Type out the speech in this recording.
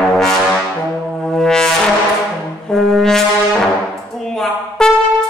(no speech)